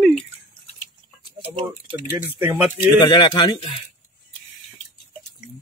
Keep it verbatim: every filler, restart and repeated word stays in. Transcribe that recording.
Apa begini setengah mati. Kita jalan kani.